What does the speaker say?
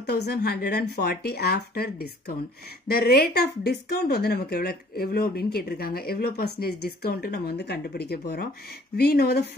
4140 after discount. The rate of discount வந்து நமக்கு எவ்வளோ அப்படின்னு கேட்டிருக்காங்க. எவ்வளோ பர்சன்டேஜ் டிஸ்கவுண்ட் நம்ம வந்து கண்டுபிடிக்க போகிறோம். We know the